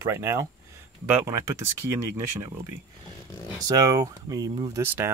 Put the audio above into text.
Right now, but when I put this key in the ignition, it will be. So let me move this down.